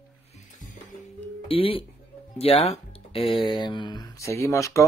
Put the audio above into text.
Y ya seguimos con